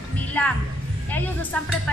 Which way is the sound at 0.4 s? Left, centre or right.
Centre.